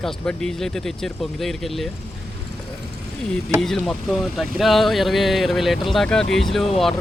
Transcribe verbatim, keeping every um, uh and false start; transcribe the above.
కష్టపడి డీజిల్ అయితే తెచ్చారు పొంగి దగ్గరికి వెళ్ళి. ఈ డీజిల్ మొత్తం దగ్గర ఇరవై ఇరవై లీటర్ల దాకా డీజిల్ వాటర్.